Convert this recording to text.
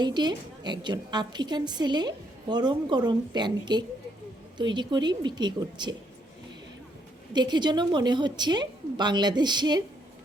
সাইডে একজন আফ্রিকান ছেলে গরম গরম প্যানকেক তৈরি করে বিক্রি করছে। দেখে যেন মনে হচ্ছে বাংলাদেশের।